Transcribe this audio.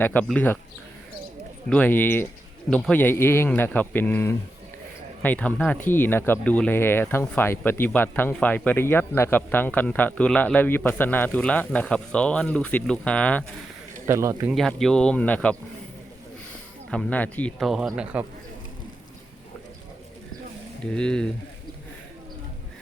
นะครับเลือก ด้วย หลวงพ่อใหญ่เองนะครับเป็น ให้ทำหน้าที่นะครับดูแลทั้งฝ่ายปฏิบัติทั้งฝ่ายปริยัตินะครับ ทั้งคันธธุระและวิปัสสนาธุระนะครับสอนลูกศิษย์ลูกหา ตลอดถึงญาติโยมนะครับ ทำหน้าที่ต่อนะครับ เด้อ